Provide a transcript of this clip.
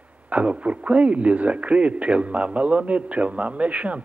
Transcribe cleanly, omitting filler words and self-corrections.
Alors pourquoi il les a créés tellement malhonnêtes, tellement méchants?